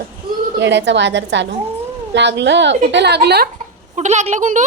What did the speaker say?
येड्याचा बाजार चालू. लागलं कुठं? लागलं कुठं? लागलं गुंडू?